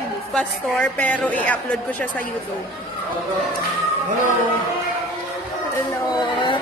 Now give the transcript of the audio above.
Pastor, pero i-upload ko siya sa YouTube. Hello. Hello.